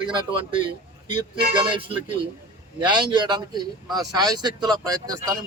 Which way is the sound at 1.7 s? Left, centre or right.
Right.